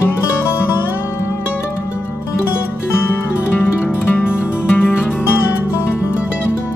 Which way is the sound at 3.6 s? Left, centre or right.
Left.